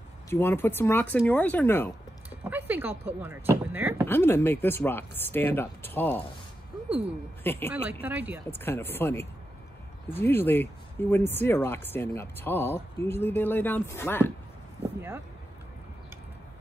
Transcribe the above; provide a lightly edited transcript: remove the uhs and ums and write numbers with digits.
Do you want to put some rocks in yours or no? I think I'll put one or two in there. I'm going to make this rock stand up tall. Ooh, I like that idea. That's kind of funny. Because usually you wouldn't see a rock standing up tall. Usually they lay down flat. Yep.